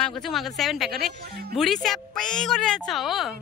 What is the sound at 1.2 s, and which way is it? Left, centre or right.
Speech, right.